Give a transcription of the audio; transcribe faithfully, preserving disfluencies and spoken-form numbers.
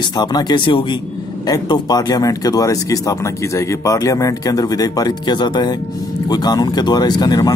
स्थापना कैसे होगी? Act of parliament के द्वारा इसकी स्थापना की जाएगी। पार्लियामेंट के अंदर विधेयक पारित किया जाता है, कोई कानून के द्वारा इसका निर्माण।